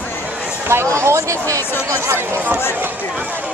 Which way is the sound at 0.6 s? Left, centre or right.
Right.